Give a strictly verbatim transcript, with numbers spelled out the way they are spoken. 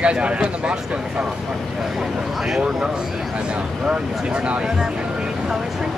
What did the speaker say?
Guys, come join the mosh pit. Or not. I know. Or not.